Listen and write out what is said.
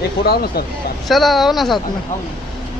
एक फोटो आओ ना सर। चला, आओ ना साथ में।